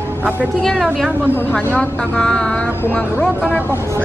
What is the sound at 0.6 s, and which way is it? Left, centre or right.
Speech, centre.